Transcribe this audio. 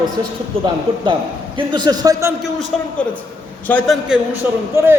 শ্রেষ্ঠত্ব দান করতাম, কিন্তু সে শয়তানকে অনুসরণ করেছে, শয়তানকে অনুসরণ করে।